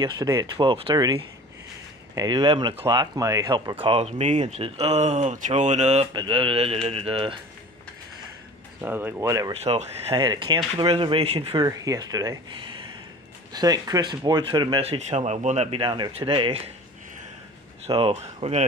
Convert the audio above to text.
Yesterday at 12:30. At 11 o'clock, my helper calls me and says, "Oh, I'm throwing up," and da da da da da. So I was like, whatever. So I had to cancel the reservation for yesterday. Sent Chris the Boardsfoot a message, tell him I will not be down there today. So we're going to